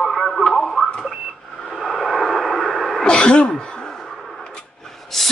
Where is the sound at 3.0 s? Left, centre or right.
Centre.